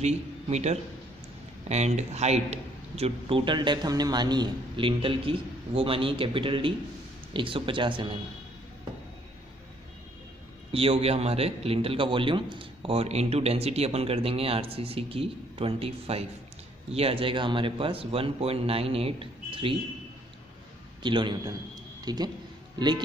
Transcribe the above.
Metre and height जो total depth हमने मानी है लिंटल की वो मानी है capital D 150 mm। ये हो गया हमारे लिंटल का वॉल्यूम और इनटू डेंसिटी अपन कर देंगे RCC की 25, ये आ जाएगा हमारे पास 1.983 किलो न्यूटन, ठीक है। लेकिन।